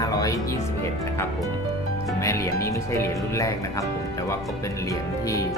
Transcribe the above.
2521 นะครับผมถึงแม้เหรียญนี้ไม่ใช่เหรียญรุ่นแรกนะครับผมแต่ว่าก็เป็นเหรียญที่